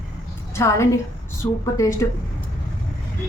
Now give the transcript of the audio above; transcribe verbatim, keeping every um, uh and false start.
చాలండి, super taste.